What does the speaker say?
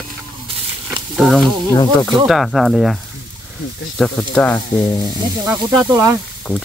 Tôi dùng cho khẩu cha sao đây à? Cho khẩu cha thì. Khẩu cha tôi là.